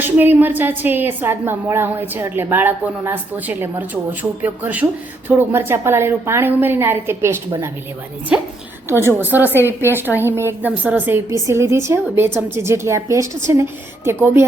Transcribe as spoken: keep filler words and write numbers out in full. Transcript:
કાશ્મીરી મરચાં છે એ સ્વાદમાં મોળા હોય છે, એટલે બાળકોનો નાસ્તો છે એટલે મરચું ઓછો ઉપયોગ કરશું. થોડુંક મરચાં પલાળેલું પાણી ઉમેરીને આ રીતે પેસ્ટ બનાવી લેવાની છે. તો જુઓ, સરસ એવી પેસ્ટ અહીં મેં એકદમ સરસ એવી પીસી લીધી છે. બે ચમચી જેટલી આ પેસ્ટ છે ને તે કોબી.